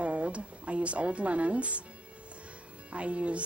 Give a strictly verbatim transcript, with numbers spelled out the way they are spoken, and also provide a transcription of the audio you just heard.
Old. I use old linens. I use